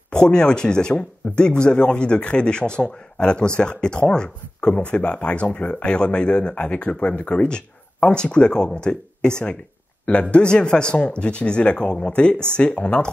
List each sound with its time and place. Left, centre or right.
0.1 s speech: left
10.3 s speech: left